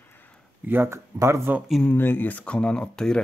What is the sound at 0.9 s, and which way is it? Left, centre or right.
Speech, right.